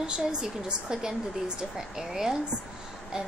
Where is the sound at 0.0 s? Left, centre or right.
Centre.